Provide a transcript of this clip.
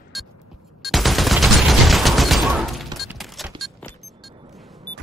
(no speech)